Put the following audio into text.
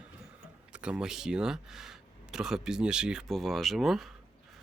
Така махіна. Трохи пізніше їх поважимо.